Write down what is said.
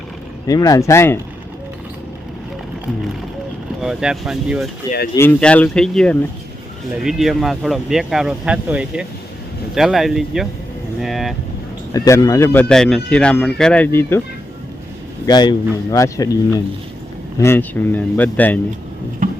લીમડા છાંયે. તો 4-5 દિવસથી આ જીન ચાલુ થઈ ગયો ને, એટલે વિડીયોમાં થોડોક દેકારો થતો હોય છે, તો ચલાવી લીજો. અને અત્યારમાં જો બધાને શિરામણ કરાવી દીધું, ગાયુંને, વાછડીને, ભેંસુને, બધાને.